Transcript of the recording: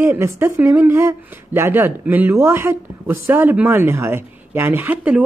نستثني منها الأعداد من الواحد والسالب ما النهاية، يعني حتى.